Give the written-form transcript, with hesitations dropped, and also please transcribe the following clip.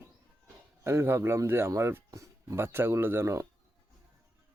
আমি ভাবলাম যে আমার বাচ্চাগুলো যেন।